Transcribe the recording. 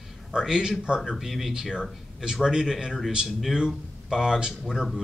Our Asian partner, BBCare, is ready to introduce a new Bogs winter boot.